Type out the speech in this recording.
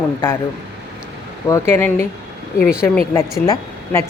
ఉంటారు. ఓకేనండి, ఈ విషయం మీకు నచ్చిందా?